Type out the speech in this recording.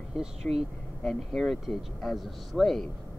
History and heritage as a slave.